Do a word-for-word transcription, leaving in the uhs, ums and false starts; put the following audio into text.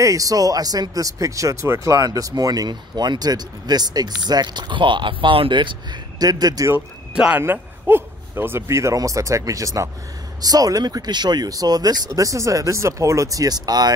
Hey, so I sent this picture to a client this morning, wanted this exact car. I found it, did the deal, done. Ooh, there was a bee that almost attacked me just now. So let me quickly show you. So this, this is a this is a Polo T S I.